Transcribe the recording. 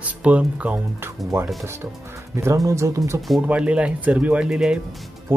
Sperm count वाढत असतो. मित्रांनो, जर तुमचं पोट वाढलेलं आहे, चरबी वाढलेली आहे, पोट